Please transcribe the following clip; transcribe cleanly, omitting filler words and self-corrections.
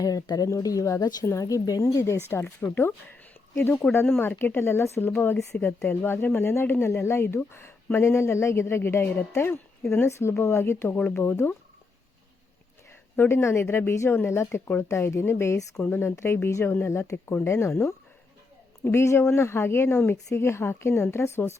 ಹೇಳ್ತಾರೆ. ನೋಡಿ, ಇವಾಗ ಚೆನ್ನಾಗಿ ಬೆಂದಿದೆ ಸ್ಟಾರ್ ಫ್ರೂಟು. ಇದು ಕೂಡ ಮಾರ್ಕೆಟಲ್ಲೆಲ್ಲ ಸುಲಭವಾಗಿ ಸಿಗುತ್ತೆ ಅಲ್ವಾ? ಆದರೆ ಮಲೆನಾಡಿನಲ್ಲೆಲ್ಲ ಇದು ಮನೆಯಲ್ಲೆಲ್ಲ ಇದರ ಗಿಡ ಇರುತ್ತೆ. ಇದನ್ನು ಸುಲಭವಾಗಿ ತೊಗೊಳ್ಬೋದು. ನೋಡಿ, ನಾನು ಇದರ ಬೀಜವನ್ನೆಲ್ಲ ತೆಕ್ಕೊಳ್ತಾ ಇದ್ದೀನಿ. ಬೇಯಿಸ್ಕೊಂಡು ನಂತರ ಈ ಬೀಜವನ್ನೆಲ್ಲ ತೆಕ್ಕೊಂಡೆ ನಾನು. ಬೀಜವನ್ನು ಹಾಗೆಯೇ ನಾವು ಮಿಕ್ಸಿಗೆ ಹಾಕಿ ನಂತರ.